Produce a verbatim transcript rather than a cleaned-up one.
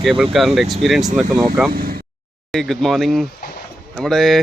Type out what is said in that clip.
Cable കാറിന്റെ experience എന്നൊക്കെ നോക്കാം. Good morning. നമ്മുടെ.